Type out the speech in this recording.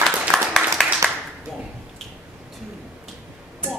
1, 2, 1.